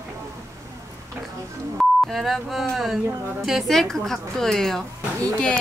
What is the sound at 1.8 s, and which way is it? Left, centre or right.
A woman's voice, centre.